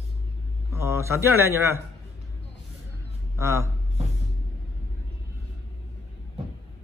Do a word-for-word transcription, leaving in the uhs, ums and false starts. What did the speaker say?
哦，上店来，你这。啊。